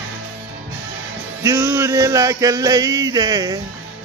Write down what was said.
Do it like a lady.